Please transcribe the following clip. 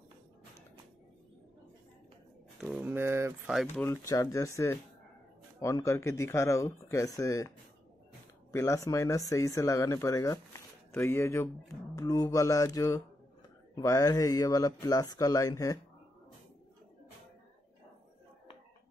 तो मैं 5 volt charger से ऑन करके दिखा रहा हूँ कैसे प्लस माइनस सही से लगाने पड़ेगा। तो ये जो ब्लू वाला जो वायर है ये वाला प्लस का लाइन है।